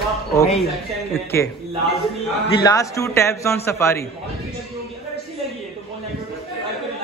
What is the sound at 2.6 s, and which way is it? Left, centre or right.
A man's voice, centre.